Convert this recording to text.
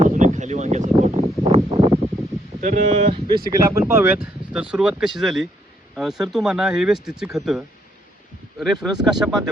अजून एक खाली वांग्याचा प्लॉट. तर बेसिकली आपण पाहूयात तर सुरुवात कशी झाली. सर, तुम्हाला हे वेस्टीजची खतं रेफरन्स कशा माध्यमातून?